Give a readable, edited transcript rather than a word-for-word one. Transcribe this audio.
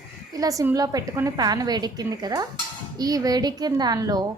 ఇలా సిమ్లో పెట్టుకుని ప్యాన్ వేడెక్కింది కదా, ఈ వేడెక్కిన దానిలో.